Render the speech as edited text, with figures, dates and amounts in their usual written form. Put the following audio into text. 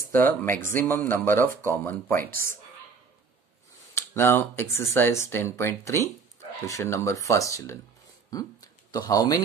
The maximum number of common points. Now exercise 10.3, question number first, children. So how many